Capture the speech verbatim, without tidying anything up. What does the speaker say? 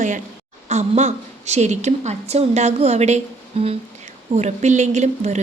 അയാൾ. അമ്മ, ശരിക്കും അച്ഛ ഉണ്ടാകുമോ അവിടെ? ഉം, ഉറപ്പില്ലെങ്കിലും. വെറുതെ.